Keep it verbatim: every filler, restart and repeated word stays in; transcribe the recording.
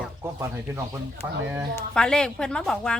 ความฝันให้พี่น้องเพิ่นฟังแหน่ ฝาเลขเพิ่นมาบอกว่า